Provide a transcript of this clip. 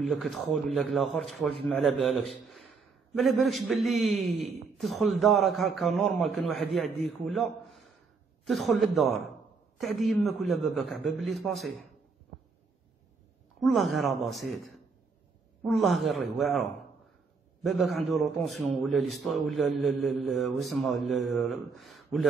ولا كتدخل ولا الآخر تشوف ما على بالكش باللي تدخل لدارك هكا normal، كان واحد يعديك ولا تدخل للدار تعدي يمك ولا باباك عبا باللي تباصيه. والله غير بسيط، والله غير واعرة. باباك عنده la tension ولا واسمها ولا.